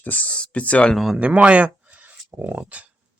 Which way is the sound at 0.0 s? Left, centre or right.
Centre.